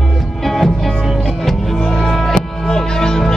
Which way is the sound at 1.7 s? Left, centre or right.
Centre.